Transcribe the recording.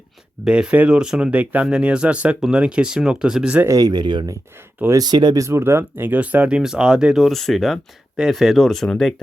BF doğrusunun denklemlerini yazarsak bunların kesim noktası bize E'yi veriyor örneğin. Dolayısıyla biz burada gösterdiğimiz AD doğrusuyla BF doğrusunun denklemlerini